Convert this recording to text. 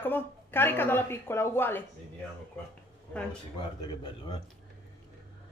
Come? Carica dalla piccola, uguale. Vediamo qua. Così, guarda che bello, eh.